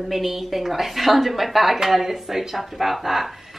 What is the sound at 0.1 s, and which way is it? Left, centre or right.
A woman's voice, centre.